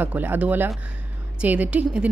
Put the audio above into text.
ആക്കൂല, അതുപോലെ ചെയ്തിട്ട് ഇതിന്.